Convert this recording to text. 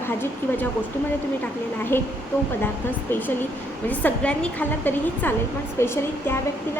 भाजीत किंवा ज्या गोष्टीमध्ये तुम्ही टाकलेला आहे तो पदार्थ स्पेशली, म्हणजे सगळ्यांनी खाल्ला तरीही चालेल, पण स्पेशली त्या व्यक्तीला.